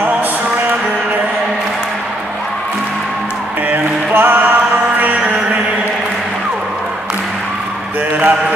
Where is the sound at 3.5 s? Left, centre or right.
Right.